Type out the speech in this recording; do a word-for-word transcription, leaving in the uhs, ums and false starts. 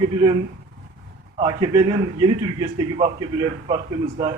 Vakfıkebir'in A K P'nin yeni Türkiye'sindeki Vakfıkebir'e baktığımızda.